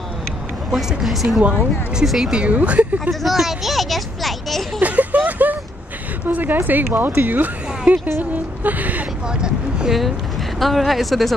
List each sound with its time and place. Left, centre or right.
0.7 s speech: centre
2.3 s speech: right
3.1 s speech: centre
4.7 s a sound: right
6.2 s a woman's voice: right
7.8 s a woman's voice: right
9.3 s speech: centre
10.6 s speech: centre